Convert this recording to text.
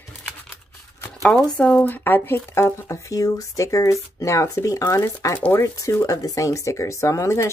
Also, I picked up a few stickers. Now, to be honest, I ordered two of the same stickers, so I'm only going to